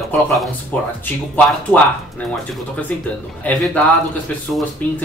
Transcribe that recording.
Eu coloco lá, vamos supor, artigo 4º-A, né, um artigo que eu estou acrescentando. É vedado que as pessoas pintem.